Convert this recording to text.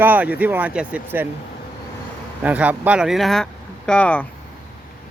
ก็อยู่ที่ประมาณ 70 เซน นะครับ บ้านหลังนี้นะฮะก็